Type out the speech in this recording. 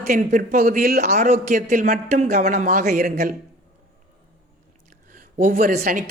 பிற்பகுதியில் ஆரோக்கியத்தில் மட்டும் கவனமாக இருங்கள். ஒவ்வொரு.